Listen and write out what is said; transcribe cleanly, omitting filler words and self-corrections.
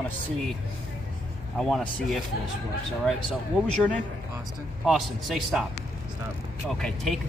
I want to see if this works, all right? So what was your name? Austin. Austin, say stop. Stop. Okay, take